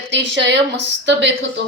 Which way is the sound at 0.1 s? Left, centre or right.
Right.